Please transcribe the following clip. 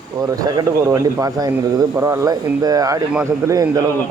ஒரு செகண்டுக்கு ஒரு வண்டி பாஸ் ஆகின்னு இருக்குது. பரவாயில்ல, இந்த ஆடி மாதத்துலேயும் இந்த அளவுக்கு.